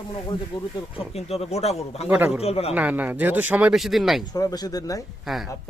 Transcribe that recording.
মনে করো যে গরু তো সব কিনতে হবে গোটা গরু, ভাঙা গোটা গরু চলবে না। না না, যেহেতু সময় বেশি দিন নাই। সময় বেশি দিন নাই। হ্যাঁ।